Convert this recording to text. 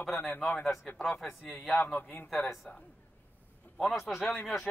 Odbrane novinarske profesije i javnog interesa. Ono što želim još